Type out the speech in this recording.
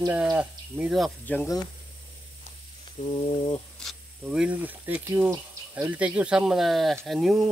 In the middle of jungle. So I will take you some a new.